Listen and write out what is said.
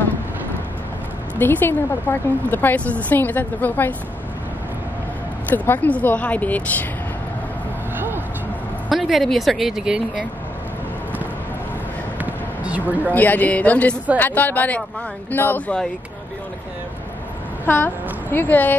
Did he say anything about the parking? The price was the same. Is that the real price? Because the parking was a little high, bitch. I wonder if you had to be a certain age to get in here. Did you bring your ID? Yeah, I did. I thought about it. I brought mine, No. I was like, Can I be on the camera? Huh? You good?